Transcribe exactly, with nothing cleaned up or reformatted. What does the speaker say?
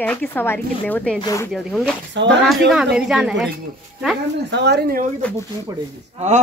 है कि सवारी कितने होते हैं, जल्दी जल्दी होंगे। तो रांसी गाँव में भी जाना है। हा? सवारी नहीं होगी तो बुकिंग पड़ेगी।